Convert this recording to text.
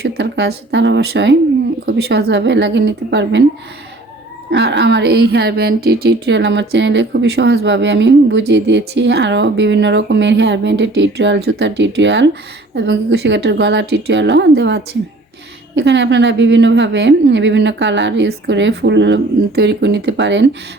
সুতার কাজ তারা অবশ্যই খুবই সহজভাবে লাগিয়ে নিতে পারবেন। আর আমার এই হেয়ার ব্যান্ডটি টিউটোরিয়াল আমার চ্যানেলে খুবই সহজভাবে আমি বুঝিয়ে দিয়েছি। আরও বিভিন্ন রকমের হেয়ার ব্যান্ডের টিউটোরিয়াল, জুতার টিউটোরিয়াল এবং কুশিকাটার গলা টিউটোরিয়ালও দেওয়া আছে। এখানে আপনারা বিভিন্নভাবে বিভিন্ন কালার ইউজ করে ফুল তৈরি করে নিতে পারেন।